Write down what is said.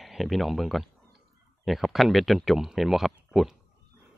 ให้พี่น้องเบิ่งก่อน นี่ครับ คันเบ็ดจนจม เห็นบ่ครับ พู้น